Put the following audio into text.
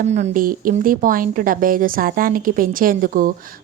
నుండి 8.75 శాతానికి పెంచేందుకు.